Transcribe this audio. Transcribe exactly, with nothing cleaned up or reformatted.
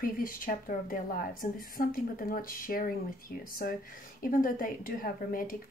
Previous chapter of their lives, and this is something that they're not sharing with you. So even though they do have romantic